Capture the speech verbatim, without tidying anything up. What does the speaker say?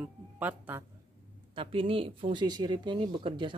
Empat tak, tapi ini fungsi siripnya ini bekerja.